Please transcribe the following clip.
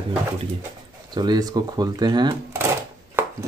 टूट गई। चलिए इसको खोलते हैं।